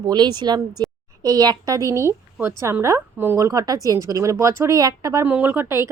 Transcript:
বলেইছিলাম যে এই একটা দিনই হচ্ছে আমরা মঙ্গল ঘরটা চেঞ্জ করি, মানে বছরে একটা বার মঙ্গল ঘরটা এই।